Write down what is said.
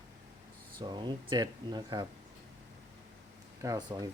27นะครับ 92